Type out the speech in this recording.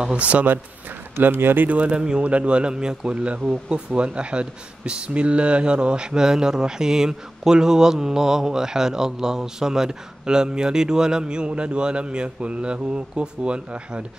الصمد لم يلد ولم يولد ولم يكن له كفوا أحد. بسم الله الرحمن الرحيم. قل هو الله أحد الله الصمد لم يلد ولم يولد ولم يكن له كفوا أحد.